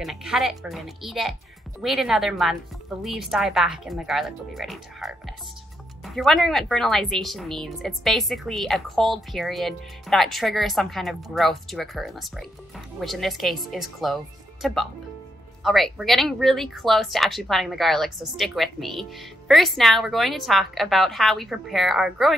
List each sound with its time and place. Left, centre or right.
0.0 s speech: centre